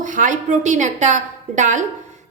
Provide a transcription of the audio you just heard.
High protein একটা ডাল।